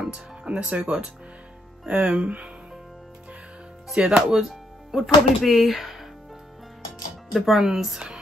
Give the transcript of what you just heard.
And they're so good. So yeah, that would probably be the brands.